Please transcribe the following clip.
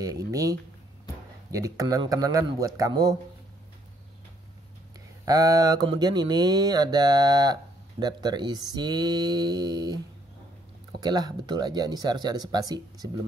Ini jadi kenang-kenangan buat kamu. Kemudian ini ada daftar isi. Oke lah, betul aja, ini seharusnya ada spasi sebelum.